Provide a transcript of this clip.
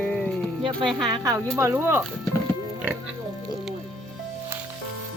อย่าไปหาเขาอยู่บ่ลูก